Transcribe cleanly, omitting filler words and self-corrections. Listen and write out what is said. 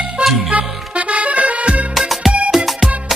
Jr.